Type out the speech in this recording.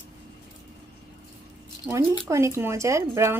অনেক অনেক মজার ব্রাউন।